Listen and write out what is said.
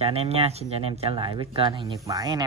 Chào anh em nha, xin chào anh em trở lại với kênh Hàng Nhật Bãi anh em.